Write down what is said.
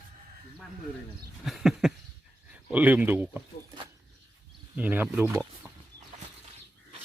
ม่านมือเลยนะ ลืมดูครับ นี่นะครับดูเบาะ